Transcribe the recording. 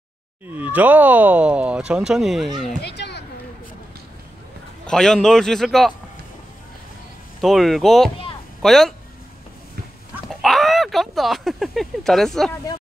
시작. 천천히. 1점만 더 넣으면 된다. 과연 넣을 수 있을까? 돌고 과연? 아, 아깝다. 잘했어.